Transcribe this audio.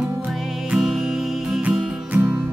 Away.